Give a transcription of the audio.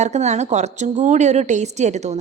ചേർക്കുന്നതാണ് കുറച്ചും കൂടി ഒരു ടേസ്റ്റി ആയിട്ട് തോന്നുന്നത്.